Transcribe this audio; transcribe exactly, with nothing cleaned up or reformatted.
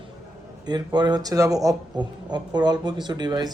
এরপরে হচ্ছে যাব অপ্পো। অপ্পোর অল্প কিছু ডিভাইস।